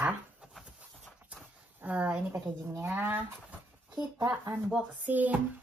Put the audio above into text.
Ini packagingnya. Kita unboxing.